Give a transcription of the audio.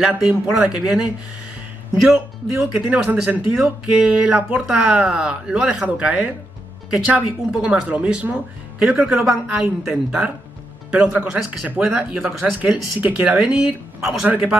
La temporada que viene. Yo digo que tiene bastante sentido, que Laporta lo ha dejado caer, que Xavi un poco más de lo mismo, que yo creo que lo van a intentar, pero otra cosa es que se pueda y otra cosa es que él sí que quiera venir. Vamos a ver qué pasa.